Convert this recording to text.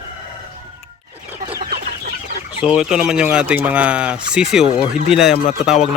So ito naman yung ating mga sisiw o hindi na matatawag.